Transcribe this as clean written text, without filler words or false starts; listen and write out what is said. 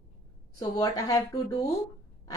So what I have to do?